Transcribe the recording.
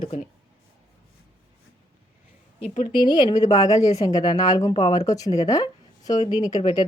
ఇప్పుడు దీన్ని 8 భాగాలు చేసాం కదా, 4.25 వరకు వచ్చింది కదా. సో దీన్ని ఇక్కడ పెట్టేద్దాం.